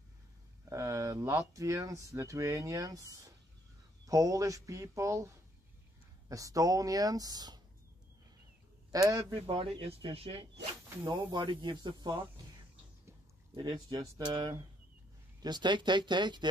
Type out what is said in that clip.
Latvians, Lithuanians, Polish people, Estonians. Everybody is fishing. Nobody gives a fuck. It is just take, take, take.